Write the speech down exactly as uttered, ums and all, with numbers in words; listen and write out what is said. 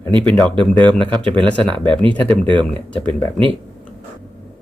อันนี้เป็นดอกเดิมๆนะครับ จะเป็นลักษณะแบบนี้ถ้าเดิมๆเนี่ยจะเป็นแบบนี้